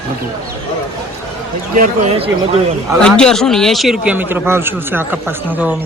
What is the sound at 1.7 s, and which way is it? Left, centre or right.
Speech, right.